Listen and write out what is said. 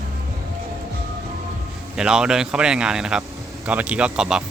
เดี๋ยวเราเดินเข้าไปในงานเลยนะครับ ก็เมื่อกี้ก็กรอบบัตร